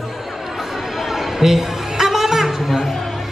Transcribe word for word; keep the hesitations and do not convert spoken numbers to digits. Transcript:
นี่ อ่ะมามา ใช่ไหม